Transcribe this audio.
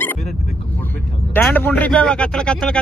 मेरे देखो कौन बैठा। डैंड बुंडरी पे कचल कचल।